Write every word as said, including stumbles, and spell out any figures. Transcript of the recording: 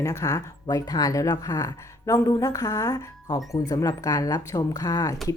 นะคะ ไว้ทานแล้วล่ะค่ะ ลองดูนะคะ ขอบคุณสำหรับการรับชมค่ะคลิป